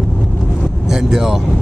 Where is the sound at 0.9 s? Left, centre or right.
Centre.